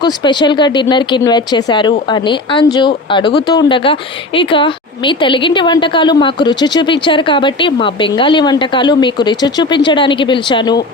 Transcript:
స్పెషల్గా డిన్నర్కి ఇన్వైట్ చేశారు అని అంజు అడుగుతూ ఉండగా, ఇక మీ తెలుగింటి వంటకాలు మాకు రుచి చూపించారు కాబట్టి మా బెంగాలీ వంటకాలు మీకు రుచి చూపించడానికి పిలిచాను.